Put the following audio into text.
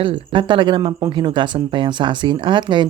At talaga naman pong hinugasan pa yan sa asin at ngayon.